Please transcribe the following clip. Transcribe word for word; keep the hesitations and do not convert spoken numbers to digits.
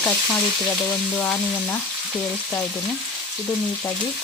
Cut ಮಾಡಿಟ್ಟಿರೋದು ಒಂದು ಆನಿಯನ್ನ ಸೇರಿಸ್ತಾ ಇದ್ದೀನಿ. ಇದು ನೀಟಾಗಿ.